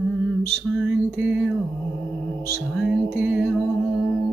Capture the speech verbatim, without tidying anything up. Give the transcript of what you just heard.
Shanti Om Shanti Om.